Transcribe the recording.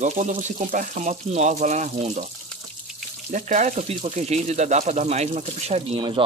Igual quando você comprar a moto nova lá na Honda, ó. E é claro que eu fiz de qualquer jeito, ainda dá pra dar mais uma caprichadinha, mas ó.